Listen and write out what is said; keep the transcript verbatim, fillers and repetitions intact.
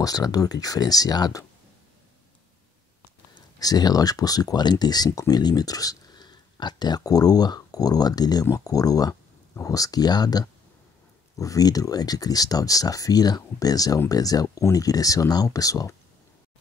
Mostrador que é diferenciado. Esse relógio possui quarenta e cinco milímetros até a coroa. A coroa dele é uma coroa rosqueada. O vidro é de cristal de safira. O bezel é um bezel unidirecional, pessoal.